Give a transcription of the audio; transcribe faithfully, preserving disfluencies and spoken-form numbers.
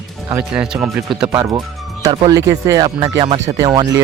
আমি চ্যালেঞ্জটা কমপ্লিট করতে পারবো। তারপর লিখেছে আপনাকে আমার সাথে অনলি।